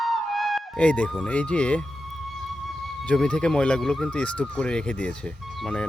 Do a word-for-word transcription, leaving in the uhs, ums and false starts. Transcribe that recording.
এই দেখুন, এই যে জমি থেকে ময়লাগুলো কিন্তু স্তূপ করে রেখে দিয়েছে, মানে।